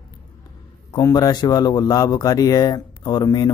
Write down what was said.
कुंभ राशि वालों को लाभकारी है और मीन।